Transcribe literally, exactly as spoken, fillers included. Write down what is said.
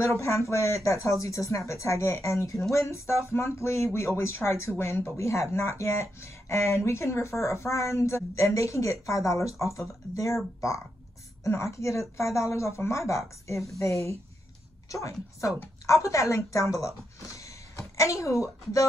Little pamphlet that tells you to snap it, tag it, and you can win stuff monthly. We always try to win, but we have not yet. And we can refer a friend and they can get five dollars off of their box. No, I could get a five dollars off of my box if they join. So I'll put that link down below. Anywho, the